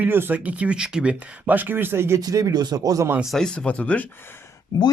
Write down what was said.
Biliyorsak 2, 3 gibi başka bir sayı getirebiliyorsak o zaman sayı sıfatıdır. Bu